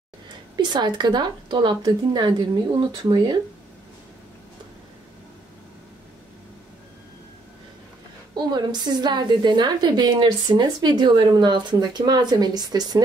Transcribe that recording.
Bir saat kadar dolapta dinlendirmeyi unutmayın. Umarım sizler de dener ve beğenirsiniz. Videolarımın altındaki malzeme listesine